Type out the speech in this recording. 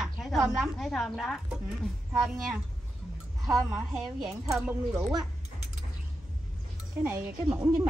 Thấy thơm lắm. Thấy thơm đó. Ừ, thơm nha. Thơm mà theo dạng thơm bông đu đủ á. Cái này cái muỗng dính.